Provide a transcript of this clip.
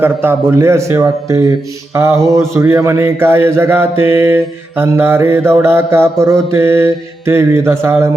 करता बोलले असे वाटते. आहो सूर्य म्हणे काय जगाते, अंधारे दौडा का परोते, ते दसाळ.